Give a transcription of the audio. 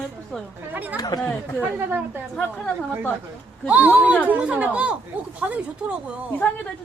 예뻤어요. 카리나? 네, 그 카리나 닮았다. 카리나 닮았다. 그 동훈 선배 거? 그 반응이 좋더라고요. 이상해도.